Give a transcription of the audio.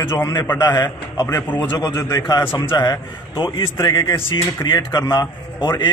जो हमने पढ़ा है, अपने पूर्वजों को जो देखा है, समझा है, तो इस तरीके के सीन क्रिएट करना और।